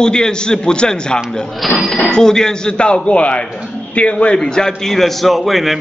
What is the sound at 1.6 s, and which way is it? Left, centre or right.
Speech, centre.